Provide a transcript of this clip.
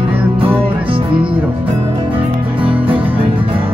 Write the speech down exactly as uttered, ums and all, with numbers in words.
Il tuo respiro.